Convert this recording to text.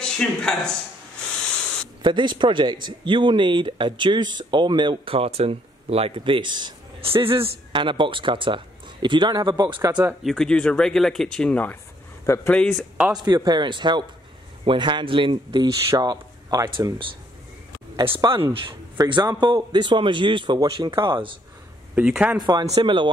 Shin pads. For this project, you will need a juice or milk carton like this, scissors and a box cutter. If you don't have a box cutter, you could use a regular kitchen knife. But please ask for your parents' help when handling these sharp items. A sponge. For example, this one was used for washing cars, but you can find similar ones.